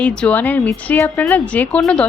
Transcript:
এই জোয়ানের মিছরি আপনারা যে কোনো